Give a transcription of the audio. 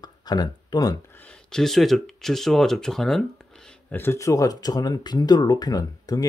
하는 또는 질소와 접촉하는 빈도를 높이는 등의.